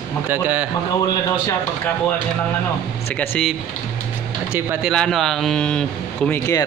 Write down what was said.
Mag-awol na daw siya pagkakuha niya ng ano. Saka si Chief Atilano ang kumikir.